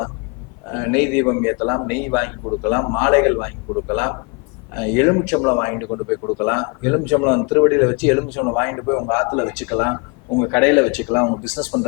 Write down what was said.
நெய் தீபம் ஏற்றலாம், நெய் வாங்கி கொடுக்கலாம், மாலைகள் வாங்கி கொடுக்கலாம், எலுமிச்சம்பளம் வாங்கிட்டு கொண்டு போய் கொடுக்கலாம். எலுமிச்சம்பளம் திருவடியில வச்சு எலுமிச்சம்பளம் வாங்கிட்டு போய் உங்க ஆத்துல வச்சுக்கலாம், உங்க கடையில வச்சுக்கலாம், உங்க பிசினஸ் பண்ற.